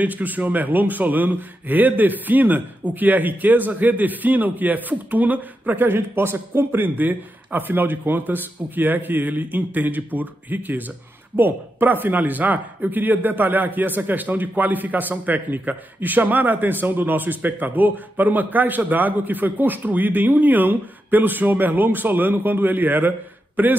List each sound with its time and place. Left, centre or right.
0.0 s speech: right
5.9 s speech: right